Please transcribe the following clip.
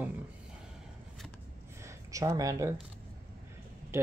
Charmander.